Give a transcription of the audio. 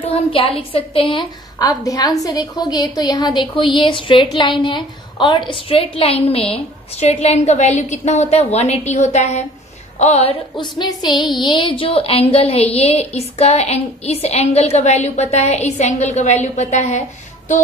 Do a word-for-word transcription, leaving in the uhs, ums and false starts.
तो हम क्या लिख सकते हैं, आप ध्यान से देखोगे तो यहाँ देखो ये स्ट्रेट लाइन है और स्ट्रेट लाइन में स्ट्रेट लाइन का वैल्यू कितना होता है, वन एटी होता है। और उसमें से ये जो एंगल है, ये इसका इस एंगल का वैल्यू पता है, इस एंगल का वैल्यू पता है। तो।